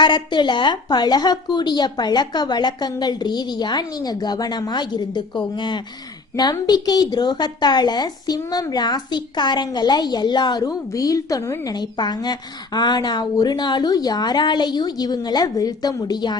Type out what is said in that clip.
பழகக்கூடிய பழக்க வழக்கங்கள் ரீதியா நீங்க கவனமா இருந்துக்கோங்க. நம்பிக்கை துரோகத்தால சிம்மம் ராசிக்காரங்களை எல்லாரும் வீழ்த்தணும்னு நினைப்பாங்க. ஆனா ஒரு நாளும் யாராலையும் இவங்களை வீழ்த்த முடியாது.